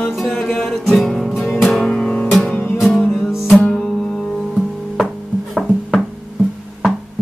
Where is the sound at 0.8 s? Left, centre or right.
Centre.